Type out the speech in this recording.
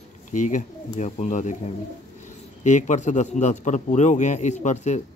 ठीक है, ये आप कुंदा देखें, अभी एक पर से 10 10 पर पूरे हो गए हैं, इस पर से।